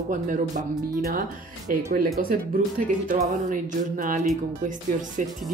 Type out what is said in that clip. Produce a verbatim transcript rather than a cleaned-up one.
Quando ero bambina e quelle cose brutte che si trovavano nei giornali con questi orsetti di